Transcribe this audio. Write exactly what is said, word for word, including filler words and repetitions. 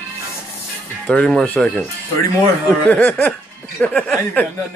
thirty more seconds. thirty more? All right. I ain't even got nothing.